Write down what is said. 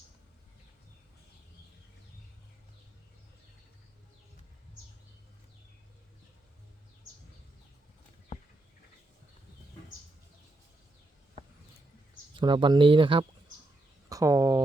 สำหรับวันนี้นะครับ ขอ